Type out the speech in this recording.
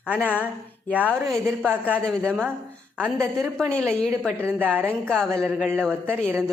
ஆனால் யாரும் எதிர்பார்க்காத விதமாக அந்த திருப்பணியில் ஈடுபட்டிருந்த அறங்காவலர்களில் ஒருத்தர் இறந்து.